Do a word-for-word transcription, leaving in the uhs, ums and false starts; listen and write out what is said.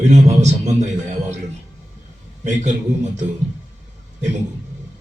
ಅವಿನಾಭಾವ ಸಂಬಂಧ ಇದೆ ಯಾವಾಗಲೂ ಮೇಕರ್ಗೂ ಮತ್ತು ನಿಮಗೂ.